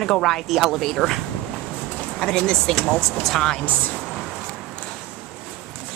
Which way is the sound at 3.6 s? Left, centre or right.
Left.